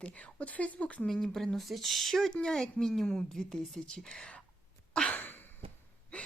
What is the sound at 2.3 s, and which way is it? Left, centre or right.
A woman's voice, centre.